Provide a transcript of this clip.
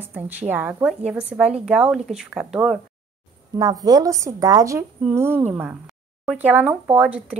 Bastante água, e aí você vai ligar o liquidificador na velocidade mínima, porque ela não pode